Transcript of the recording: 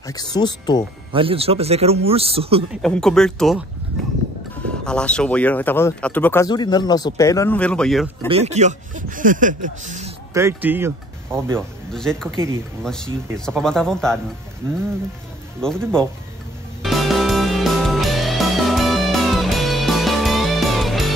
Ai, que susto! Ali no chão, eu pensei que era um urso. É um cobertor. Ah lá, achou o banheiro. Tava a turma quase urinando no nosso pé e nós não vendo o banheiro. Bem aqui, ó. Pertinho. Ó, meu, do jeito que eu queria. Um lanchinho. Só pra matar a vontade, né? Novo de bom.